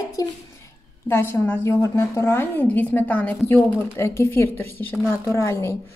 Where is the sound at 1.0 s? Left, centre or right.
Left.